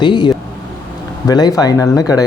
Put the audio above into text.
விலை ஃபைனல்னு கிடையாது.